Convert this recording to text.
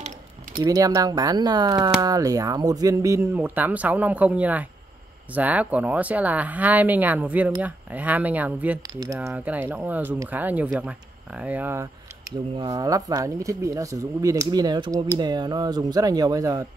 Thì bên em đang bán lẻ một viên pin 18650 như này. Giá của nó sẽ là 20.000 một viên không nhá. Đấy, 20.000 một viên. Thì cái này nó cũng dùng khá là nhiều việc này. Đấy, dùng lắp vào những cái thiết bị nó sử dụng cái pin này, nói chung cái pin này nó dùng rất là nhiều bây giờ.